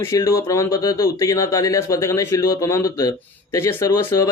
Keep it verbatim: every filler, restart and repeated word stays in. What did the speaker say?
Shield व प्रमाणपत्र, तर उत्तेजनार्थ आलेल्या स्पर्धकांना शील्ड व प्रमाणपत्र, तसेच सर्व सहभागी.